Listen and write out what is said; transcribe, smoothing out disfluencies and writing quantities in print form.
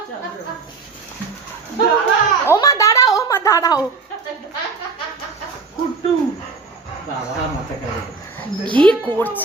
ও মা দাঁড়াও, ও মা দাঁড়াও। বাবা মাথা খারাপ। কি করছে?